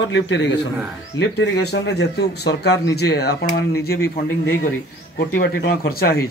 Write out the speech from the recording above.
Lift irrigation. Lift ଇରିଗେସନରେ ଯେହେତୁ ସରକାର ନିଜେ, ଆପଣମାନେ ନିଜେ ବି ଫଣ୍ଡିଂ ଦେଇକରି କୋଟି ବାଟି ଟଙ୍କା ଖର୍ଚ୍ଚା ହେଇଛି।